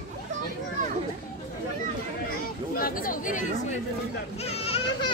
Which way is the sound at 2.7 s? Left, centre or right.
Left.